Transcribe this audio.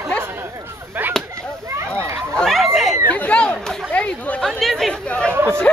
Keep going. There you go. I'm dizzy.